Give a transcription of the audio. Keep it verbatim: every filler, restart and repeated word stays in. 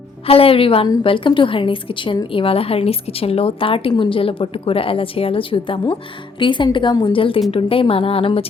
Hello everyone, welcome to Harini's Kitchen. ఇవాళ హరిణీస్ కిచెన్లో తాటి ముంజల పొట్టుకూర ఎలా చేయాలో చూద్దాము. రీసెంట్గా ముంజలు తింటుంటే మా నాన్నమ్మ.